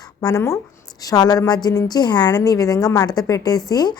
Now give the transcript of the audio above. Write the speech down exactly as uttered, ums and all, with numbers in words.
మనము షోల్డర్ మధ్య నుంచి హ్యాండ్ని ఈ విధంగా మడత పెట్టేసి.